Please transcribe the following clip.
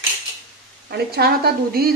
आणि छान आता दुधी.